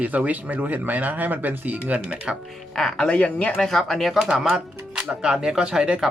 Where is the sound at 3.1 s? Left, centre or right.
Left.